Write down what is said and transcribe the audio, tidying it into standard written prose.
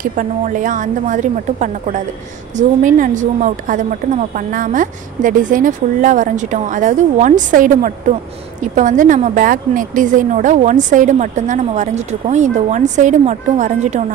பண்ணுவோம் இல்லையா, அந்த மாதிரி மட்டும் பண்ணக்கூடாது. Zoom in and zoom out அதை மட்டும் நம்ம பண்ணாமல் இந்த டிசைனை ஃபுல்லாக வரைஞ்சிட்டோம். அதாவது ஒன் சைடு மட்டும். இப்போ வந்து நம்ம பேக் நெக் டிசைனோட ஒன் சைடு மட்டும்தான் நம்ம வரைஞ்சிட்ருக்கோம். இந்த ஒன் சைடு மட்டும் வரைஞ்சிட்டோம்னா.